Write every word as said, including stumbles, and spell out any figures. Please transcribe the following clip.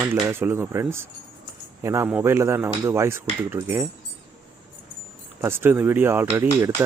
கமெண்டில் சொல்லுங்கள் ஃப்ரெண்ட்ஸ். ஏன்னா மொபைலில் தான் நான் வந்து வாய்ஸ் கொடுத்துக்கிட்டு இருக்கேன். ஃபஸ்ட்டு இந்த வீடியோ ஆல்ரெடி எடுத்த.